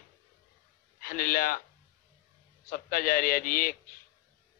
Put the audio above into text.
Héndilla sodka jariya diyé.